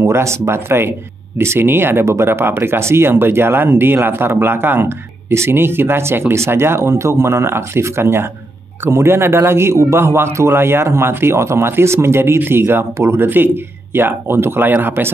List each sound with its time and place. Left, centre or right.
0.0 s a man's voice: right